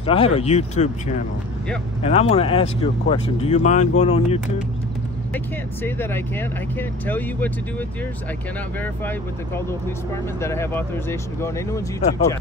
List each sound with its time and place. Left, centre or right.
0.0 s speech: centre
5.3 s speech: centre
10.4 s speech: centre
12.0 s speech: left